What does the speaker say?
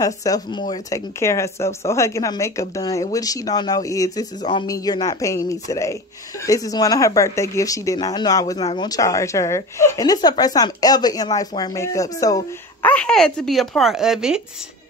Herself more and taking care of herself. So her getting her makeup done. And what she don't know is this is on me. You're not paying me today. This is one of her birthday gifts. She did not know I was not going to charge her. And this is her first time ever in life wearing makeup. So I had to be a part of it.